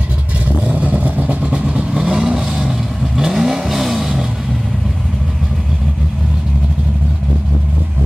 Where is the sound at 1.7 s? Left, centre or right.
Right; by 4.3 s centre.